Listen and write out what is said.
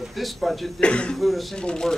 But this budget didn't include a single word.